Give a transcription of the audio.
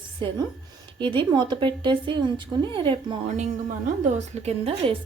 ఇది మూత పెట్టేసి ఉంచుకుని రేపు మార్నింగ్ మనం దోశల కింద.